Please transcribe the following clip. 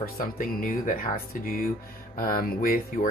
For something new that has to do with your